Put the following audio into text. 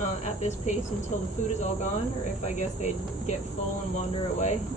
At this pace until the food is all gone, or if I guess they'd get full and wander away.